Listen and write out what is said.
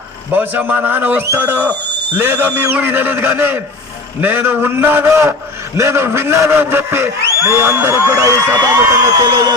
బహుశా మా నాన్న వస్తాడో లేదో మీ ఊరికి తెలియదు, కానీ నేను ఉన్నాను, నేను విన్నాను అని చెప్పి మీ అందరికి కూడా ఈ సభాముఖంగా తెలియజేస్తాను.